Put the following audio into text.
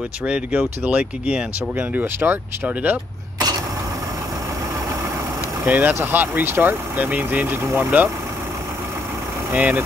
It's ready to go to the lake again. So we're going to do a start, start it up. Okay, that's a hot restart. That means the engine's warmed up. And it's